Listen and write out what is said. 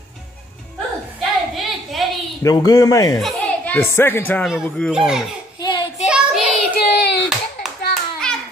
Oh, that's good, Daddy. That was good, man. Yeah, the second time it was good, wasn't it? Yeah, so good.